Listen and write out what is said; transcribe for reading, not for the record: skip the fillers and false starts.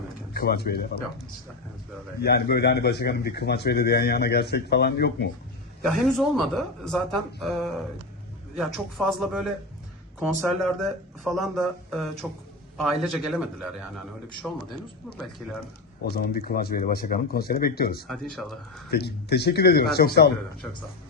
Kıvanç Bey'le falan. Yok işte henüz bir araya. Yani böyle hani Başak Hanım bir Kıvanç Bey'le de yan yana gelsek falan yok mu? Ya henüz olmadı. Zaten ya çok fazla böyle konserlerde falan da çok ailece gelemediler yani. Hani öyle bir şey olmadı henüz. Olur belki ileride. O zaman bir Kıvanç Bey'le Başak Hanım konsere bekliyoruz. Hadi inşallah. Peki teşekkür ediyoruz. Çok sağ olun. Ben teşekkür ederim. Çok sağ olun.